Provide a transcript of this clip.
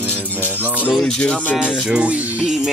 Man. Louis Juice, man. Louis B, man.